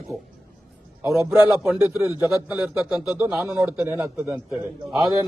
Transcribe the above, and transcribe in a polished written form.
ಅವರೊಬ್ಬರೆಲ್ಲ ಪಂಡಿತರು ಇಲ್ಲಿ ಜಗತ್ತಿನಲ್ಲಿ ಇರ್ತಕ್ಕಂಥದ್ದು. ನಾನು ನೋಡ್ತೇನೆ ಏನಾಗ್ತದೆ ಅಂತೇಳಿ. ಆದ್ರೆ.